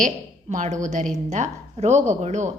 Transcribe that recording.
ಮಾಡುವುದರಿಂದ ರೋಗಗಳು.